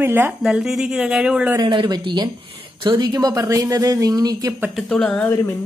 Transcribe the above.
ഇല്ല, നല്ല രീതിക്ക് കഴിവുള്ളവരാണ് അവർ പറ്റിക്കാൻ. ചോദിക്കുമ്പോൾ പറയുന്നത് നിങ്ങൾക്ക് പറ്റത്തുള്ളൂ ആ ഒരു.